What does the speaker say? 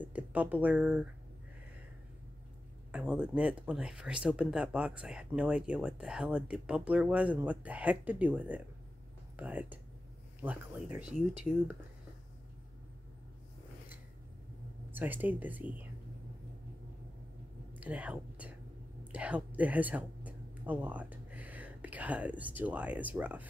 The debubbler. I will admit, when I first opened that box, I had no idea what the hell a debubbler was and what the heck to do with it. But luckily, there's YouTube. So I stayed busy. And it helped. It helped. It has helped a lot because July is rough.